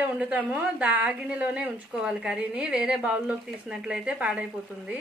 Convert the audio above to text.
వండుతామో ఆ గిన్నెలోనే ఉంచుకోవాలి కర్రీని, వేరే బౌల్లోకి తీసినట్లయితే పాడైపోతుంది.